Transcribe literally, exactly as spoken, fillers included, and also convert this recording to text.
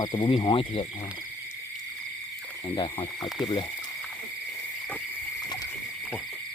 แต่บ่มีหอยทีเดียว เห็นได้หอยหอยเพียบเลย โอ้